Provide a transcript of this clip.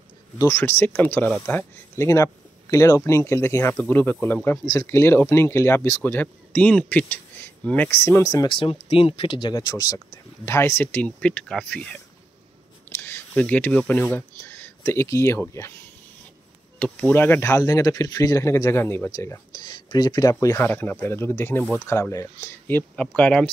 2 feet से कम थोड़ा रहता है। लेकिन आप क्लियर ओपनिंग के लिए देखिए यहाँ पे ग्रुप है कॉलम का, इसे क्लियर ओपनिंग के लिए आप इसको जो है 3 फीट मैक्सिमम से मैक्सिमम 3 फीट जगह छोड़ सकते हैं। 2.5 से 3 फीट काफ़ी है, कोई गेट भी ओपन होगा। तो एक ये हो गया। तो पूरा अगर ढाल देंगे तो फिर फ्रिज रखने का जगह नहीं बचेगा, फ्रिज फिर आपको यहाँ रखना पड़ेगा, जो कि देखने में बहुत ख़राब लगेगा। ये आपका आराम से।